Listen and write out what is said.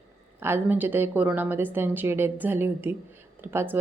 आज म्हणजे ते कोरोनामध्येच त्यांची डेथ झाली होती. तर 5.